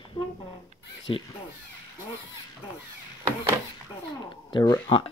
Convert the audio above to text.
See, they're